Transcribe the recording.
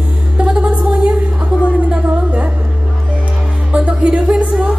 Teman-teman semuanya, aku boleh minta tolong nggak? Untuk hidupin semua.